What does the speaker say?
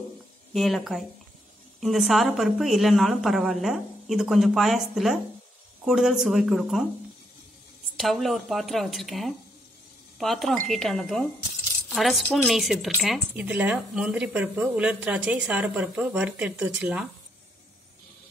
ஏலக்காய். இந்த சாரப்பருப்பு இல்லைன்னாலும் பரவாயில்ல, இது கொஞ்சம் பாயாசத்தில் கூடுதல் சுவை கொடுக்கும். ஸ்டவ்வில் ஒரு பாத்திரம் வச்சுருக்கேன். பாத்திரம் ஹீட் ஆனதும் அரை ஸ்பூன் நெய் சேர்த்துருக்கேன். இதில் முந்திரி பருப்பு, உலர் திராட்சை, சாரப்பருப்பு வறுத்து எடுத்து வச்சிடலாம்.